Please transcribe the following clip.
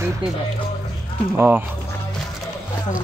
Oh.